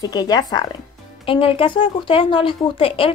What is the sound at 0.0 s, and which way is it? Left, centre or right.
Speech, centre.